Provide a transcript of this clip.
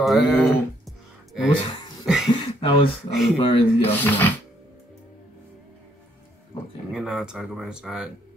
Oh. That was as far as yeah. Okay. You know, talk about side.